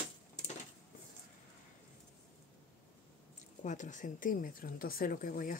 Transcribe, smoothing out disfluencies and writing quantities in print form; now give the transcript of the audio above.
4 centímetros. Entonces lo que voy a